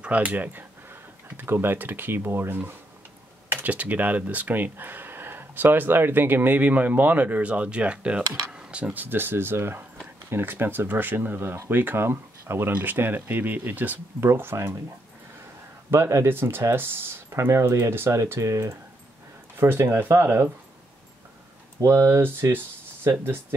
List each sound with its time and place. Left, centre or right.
0.0 s speech: right
3.5 s speech: right
8.5 s a sound: centre
8.9 s speech: right
14.2 s speech: right
15.9 s speech: right
19.6 s speech: right
21.8 s speech: right
22.1 s speech: right